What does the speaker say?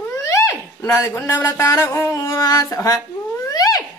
నాది గుండముల తానము.